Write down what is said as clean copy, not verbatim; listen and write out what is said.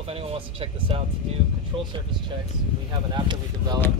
If anyone wants to check this out, to do control surface checks, we have an app that we developed.